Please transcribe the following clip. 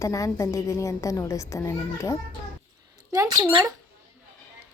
ನಾನು ಬಂದಿದ್ದೀನಿ ಅಂತ ನೋಡಿಸ್ತೇನೆ ನಿಮಗೆ. ಮಾಡು.